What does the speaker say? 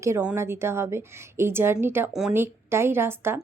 রওনা দিতে হবে। এই জার্নিটা অনেকটাই রাস্তা।